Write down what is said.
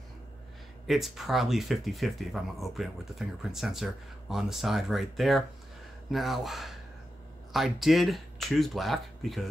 It's probably 50-50 if I'm gonna open it with the fingerprint sensor on the side right there. Now, I did choose black because